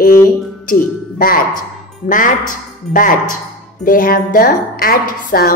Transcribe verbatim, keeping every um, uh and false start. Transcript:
A T, bat. Mat, bat. They have the at sound.